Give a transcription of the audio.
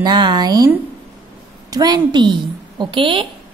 9, 20. Okay.